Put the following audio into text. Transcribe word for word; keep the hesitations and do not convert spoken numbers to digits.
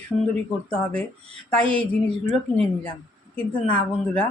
সুন্দরী করতে হবে, তাই এই জিনিসগুলো কিনে নিলাম। কিন্তু না বন্ধুরা।